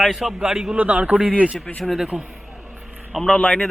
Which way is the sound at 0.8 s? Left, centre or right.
Right.